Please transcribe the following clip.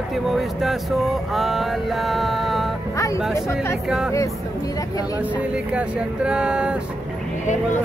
Último vistazo a la basílica. Eso, mira qué la basílica hacia atrás. Como los